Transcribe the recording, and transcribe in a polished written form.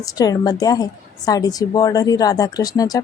ट्रेंडमध्ये आहे. साडीची बॉर्डर ही राधाकृष्णाच्या.